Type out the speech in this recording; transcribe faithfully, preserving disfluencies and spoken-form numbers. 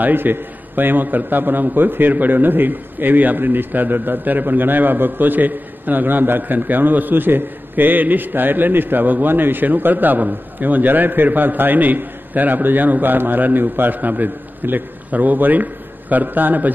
આવી છે, પણ એમાં કરતા પણ આમ કોઈ ફેર પડ્યો નથી, એવી આપણી નિષ્ઠા દ્રઢતા. અત્યારે પણ ઘણા એવા ભક્તો છે, એના ઘણા દાખલા. કહેવાનું વસ્તુ છે કે એ નિષ્ઠા એટલે નિષ્ઠા, ભગવાનને વિશેનું કરતા પણ એમાં જરાય ફેરફાર થાય નહીં. ત્યારે આપણે જાણવું કે આ મહારાજની ઉપાસના આપણે એટલે સર્વોપરી કરતા અને પછી.